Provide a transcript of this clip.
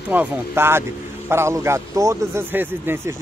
À vontade para alugar todas as residências.